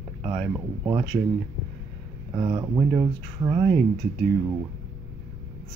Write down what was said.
I'm watching Windows trying to do